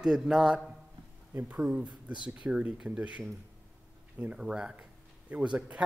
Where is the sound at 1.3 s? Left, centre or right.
Right.